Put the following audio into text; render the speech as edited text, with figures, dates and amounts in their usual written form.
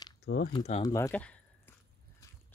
Da in der Anlage.